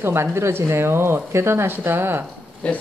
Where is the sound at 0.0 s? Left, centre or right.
Right.